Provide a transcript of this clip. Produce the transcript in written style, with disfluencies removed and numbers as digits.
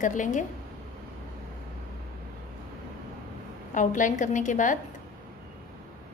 कर लेंगे। आउटलाइन करने के बाद।